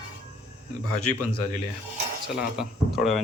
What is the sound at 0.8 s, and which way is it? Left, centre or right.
Speech, left.